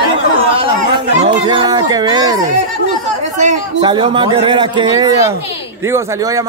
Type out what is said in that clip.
No tiene nada que ver. Salió más guerrera que ella. Digo, salió ella más.